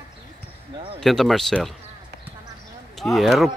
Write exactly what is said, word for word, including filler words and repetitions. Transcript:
Tenta Marcelo. Que erra o